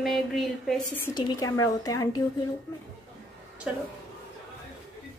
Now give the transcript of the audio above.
में ग्रिल पे CCTV camera होते हैं आंटियों के रूप में। चलो।